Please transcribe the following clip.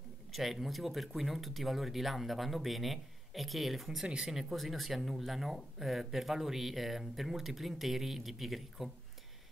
Cioè, il motivo per cui non tutti i valori di lambda vanno bene è che le funzioni seno e coseno si annullano per multipli interi di pi greco.